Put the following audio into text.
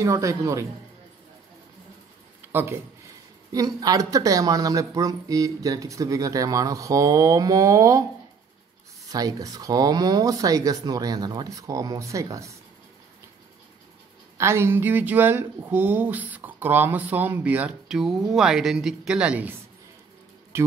Phenotype എന്ന് പറയും. Okay, ഇനി അടുത്ത ടേമാണ് നമ്മളെപ്പോഴും ഈ ജനറ്റിക്സിൽ ഉപയോഗിക്കുന്ന ടേമാണ് ഹോമോസൈഗസ്. ഹോമോസൈഗസ് എന്ന് പറയുന്നത് എന്താണ്? What is homozygous? An individual whose chromosome bear two identical alleles.